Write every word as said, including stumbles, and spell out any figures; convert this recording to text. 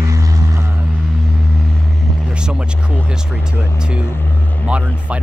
Uh, there's so much cool history to it, to modern fighter.